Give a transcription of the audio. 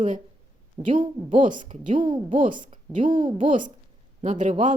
Дюбоск, Дюбоск, Дюбоск надривали.